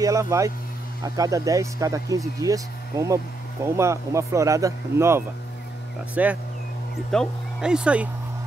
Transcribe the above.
Ela vai a cada 10, cada 15 dias com uma florada nova, tá certo? Então é isso aí.